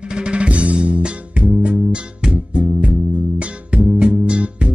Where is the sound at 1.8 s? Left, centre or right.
Centre.